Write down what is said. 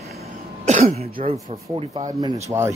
I drove for 45 minutes while